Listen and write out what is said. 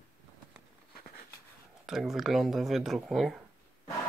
Tak wygląda wydruk mój.